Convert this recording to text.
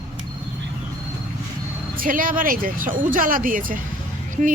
ছেলে আবার এই যে উজালা দিয়েছে।